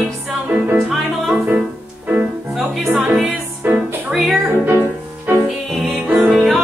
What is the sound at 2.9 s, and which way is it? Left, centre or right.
Music, centre.